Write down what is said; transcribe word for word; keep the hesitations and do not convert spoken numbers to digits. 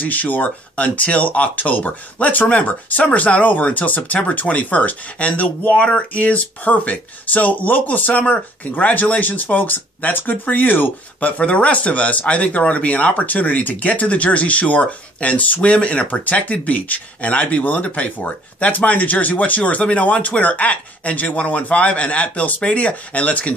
Shore until October. Let's remember, summer's not over until September twenty-first, and the water is perfect. So local summer, congratulations, folks. That's good for you. But for the rest of us, I think there ought to be an opportunity to get to the Jersey Shore and swim in a protected beach, and I'd be willing to pay for it. That's my New Jersey. What's yours? Let me know on Twitter at N J one oh one five and at Bill Spadea, and let's continue.